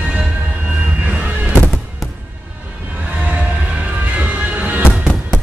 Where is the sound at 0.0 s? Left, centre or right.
Centre.